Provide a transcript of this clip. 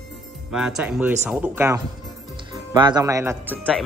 Và chạy 16 tụ cao. Và dòng này là chạy.